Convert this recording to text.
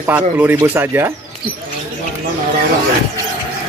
40.000 saja.